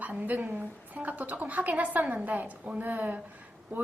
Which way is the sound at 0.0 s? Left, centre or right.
Right.